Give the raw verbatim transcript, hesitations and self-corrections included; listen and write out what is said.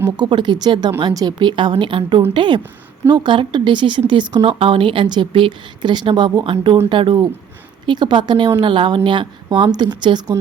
ముక్కు పుడక ఇచ్చేద్దాం అని చెప్పి అవని అంటూ ఉంటే, నువ్వు కరెక్ట్ డెసిషన్ తీసుకున్నావు అవని అని చెప్పి కృష్ణబాబు అంటూ ఉంటాడు. ఇక పక్కనే ఉన్న లావణ్య వామిటింగ్స్ చేసుకుందాం.